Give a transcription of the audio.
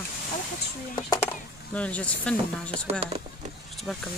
واحد شوية ماشي. لا جات فنه، جات واعرة تبارك الله.